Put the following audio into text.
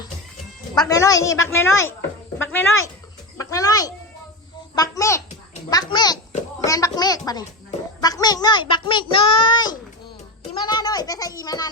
บักน้อยๆ นี่ บักน้อยๆ บักน้อยๆ บักน้อยๆ บักเมฆ บักเมฆ แม่นบักเมฆบัดนี้ บักเมฆน้อย บักเมฆน้อย อีมานาน้อย ไปใส่อีมานา